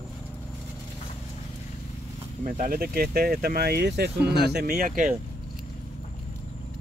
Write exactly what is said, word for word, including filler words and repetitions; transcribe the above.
Comentarles de que este, este maíz es una semilla que,